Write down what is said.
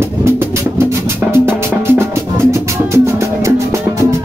(no speech)